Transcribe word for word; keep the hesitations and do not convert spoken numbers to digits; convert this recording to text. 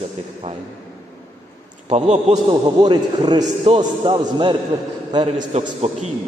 Святих Тайн. Павло Апостол говорить, Христос став з мертвих первісток спокійний.